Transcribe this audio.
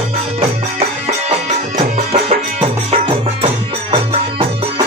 (no speech)